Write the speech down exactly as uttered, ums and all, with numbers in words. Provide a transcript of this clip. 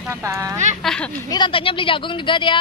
Tante. Ini tantenya beli jagung juga dia.